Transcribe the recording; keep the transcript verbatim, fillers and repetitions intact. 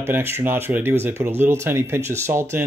Up an extra notch, what I do is I put a little tiny pinch of salt in.